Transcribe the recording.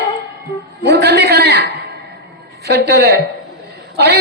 3 ಕಮ್ಮಿ ಕಣಯ್ಯ. ಸಟ್ಟರೆ.